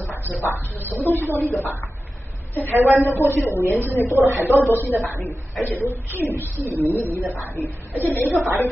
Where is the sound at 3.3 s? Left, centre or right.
Left.